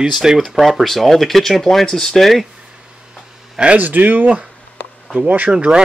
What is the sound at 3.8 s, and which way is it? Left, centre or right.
Speech, right.